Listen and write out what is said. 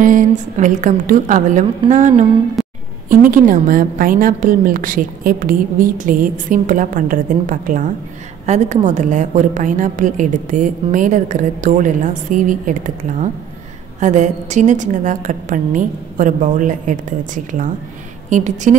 Friends, welcome to அவளும் நானும். இன்றைக்கி நாம் pineapple milk shake எப்படி வீட்டிலேயே சிம்பிளாக பண்ணுறதுன்னு பார்க்கலாம். அதுக்கு முதல்ல ஒரு பைனாப்பிள் எடுத்து மேலே இருக்கிற தோலெல்லாம் சீவி எடுத்துக்கலாம். அதை சின்ன சின்னதாக கட் பண்ணி ஒரு பவுலில் எடுத்து வச்சுக்கலாம். இப்படி சின்ன